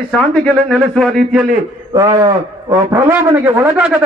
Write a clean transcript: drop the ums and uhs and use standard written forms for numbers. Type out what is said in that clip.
ಶಾಂತಿ ನೆಲೆಸುವ ರೀತಿಯಲ್ಲಿ ಪ್ರಲೋಭನೆಗೆ ಒಳಗಾಗದ.